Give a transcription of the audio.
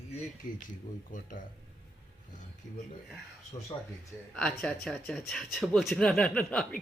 ইয়ে খেয়েছি ওই কটা, কি বলে, শসা খেয়েছে। আচ্ছা আচ্ছা আচ্ছা আচ্ছা আচ্ছা, বলছে না না না না, আমি।